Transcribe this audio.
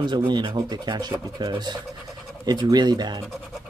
A win. I hope they cash it because it's really bad.